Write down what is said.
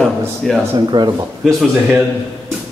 It's incredible. This was a head.